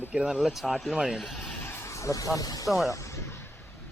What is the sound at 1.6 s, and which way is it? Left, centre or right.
Speech, left.